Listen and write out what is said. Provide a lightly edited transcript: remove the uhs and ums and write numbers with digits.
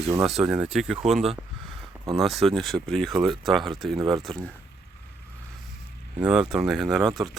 У нас сьогодні не тільки Honda, у нас сьогодні ще приїхали тагарти інверторні. Інверторний генератор.